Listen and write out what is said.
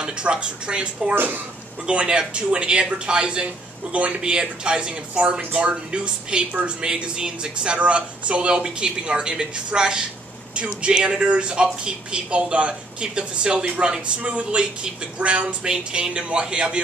The trucks for transport. We're going to have two in advertising. We're going to be advertising in farm and garden newspapers, magazines, etc. So they'll be keeping our image fresh. Two janitors, upkeep people to keep the facility running smoothly, keep the grounds maintained and what have you.